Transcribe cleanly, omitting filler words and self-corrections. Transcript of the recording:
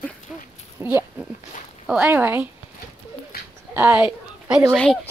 Yeah. Well, anyway. By the way,